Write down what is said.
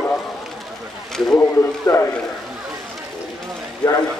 De volgende Stijnen. Jannik.